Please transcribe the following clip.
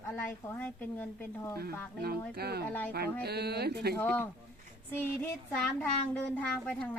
อะไรขอให้เป็นเงินเป็นทองปากน้อยๆพูดอะไรขอให้เป็นเงินเป็นทอง สี่ทิศสามทางเดินทางไปทางไหน